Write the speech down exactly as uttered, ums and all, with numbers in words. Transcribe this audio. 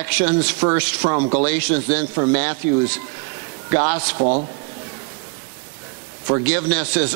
Sections, first from Galatians, then from Matthew's Gospel. Forgiveness is